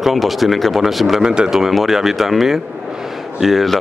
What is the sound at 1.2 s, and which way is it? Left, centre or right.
Speech, centre.